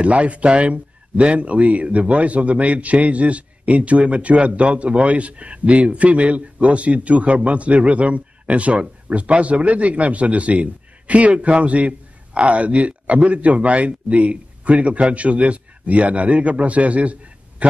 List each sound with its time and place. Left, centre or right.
0.0 s a man's voice: right